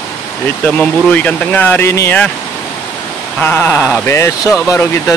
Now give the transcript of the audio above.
Kita memburu ikan tengah hari ini ya. Ha, besok baru kita